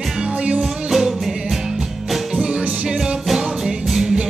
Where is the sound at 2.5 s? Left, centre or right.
Right.